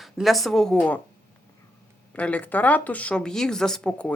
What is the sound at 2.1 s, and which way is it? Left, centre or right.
A woman's voice, centre.